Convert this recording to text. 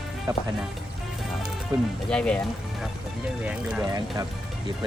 กับคณะ ครับคุณ ยายแหวง ครับผมยายแหวง ยายแหวงครับที่เพิ่น